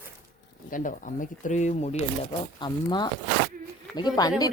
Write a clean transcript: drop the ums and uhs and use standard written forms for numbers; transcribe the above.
കണ്ടോ, അമ്മയ്ക്ക് ഇത്രയും മുടിയുണ്ട്. അപ്പം അമ്മയ്ക്ക് പണ്ട്.